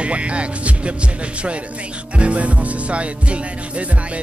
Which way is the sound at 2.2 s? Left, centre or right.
Right.